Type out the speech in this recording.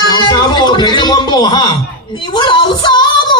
老查某提你阮某哈？是我老查某。